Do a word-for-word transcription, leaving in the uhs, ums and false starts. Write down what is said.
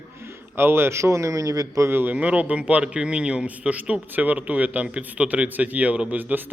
Але що вони мені відповіли? Ми робимо партію мінімум сто штук, це вартує там під сто тридцять євро без доставки.